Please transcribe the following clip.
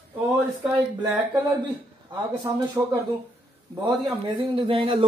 और इसका एक ब्लैक कलर भी आपके सामने शो कर दूं, बहुत ही अमेजिंग डिजाइन है।